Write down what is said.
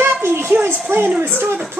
Happy to hear his plan to restore the